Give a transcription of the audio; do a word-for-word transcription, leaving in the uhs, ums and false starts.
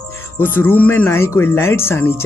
उस रूम में ना ही कोई लाइट्स आनी।